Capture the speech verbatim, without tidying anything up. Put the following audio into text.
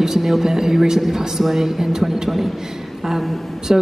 To Neil Peart, who recently passed away in twenty twenty. Um, so.